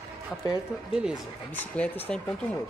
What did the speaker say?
Aperta, beleza, a bicicleta está em ponto morto.